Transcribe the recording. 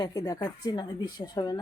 একে দেখাচ্ছি, না বিশ্বাস হবে না।